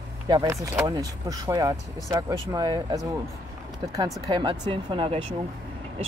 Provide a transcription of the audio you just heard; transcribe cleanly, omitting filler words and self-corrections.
Ja, weiß ich auch nicht. Bescheuert. Ich sag euch mal, also das kannst du keinem erzählen von der Rechnung. Ich